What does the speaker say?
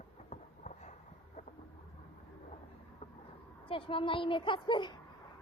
Cześć, mam na imię Kacper.